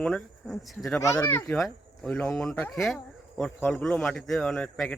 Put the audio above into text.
আচ্ছা। যেটা বাজারে বিক্রি হয়, ওই লঙ্ঘনটা খেয়ে ওর ফলগুলো মাটিতে অনেক প্যাকেট।